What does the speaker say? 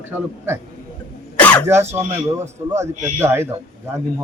పక్షాలకు ఉన్నాయి. ప్రజాస్వామ్య వ్యవస్థలో అది పెద్ద ఆయుధం. గాంధీ.